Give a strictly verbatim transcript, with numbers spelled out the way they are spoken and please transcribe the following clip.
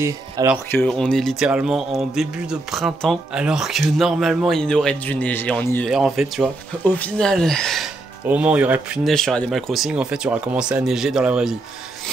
Alors qu'on est littéralement en début de printemps, alors que normalement il aurait dû neiger en hiver en fait, tu vois. Au final, au moment où il y aurait plus de neige sur Animal Crossing, en fait, il aura commencé à neiger dans la vraie vie.